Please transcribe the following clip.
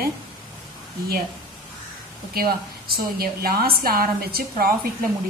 Year. ஓகேவா? So இங்கே லாஸ்ட்ல ஆரம்பிச்சு ப்ராஃபிட்ல முடி.